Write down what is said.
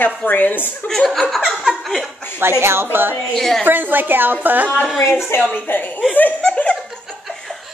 Have friends. Like Alpha. Yeah. Friends like Alpha. My friends tell me things.